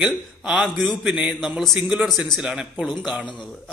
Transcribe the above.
ആ ഗ്രൂപ്പിനെ നമ്മൾ സിംഗുലർ സെൻസിലാണ് എപ്പോഴും കാണുന്നത്.